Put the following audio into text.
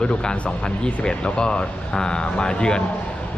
ฤดูกาล 2021 แล้วก็ มาเยือน